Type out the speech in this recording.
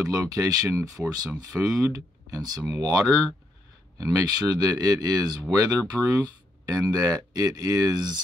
Location for some food and some water, and make sure that it is weatherproof and that it is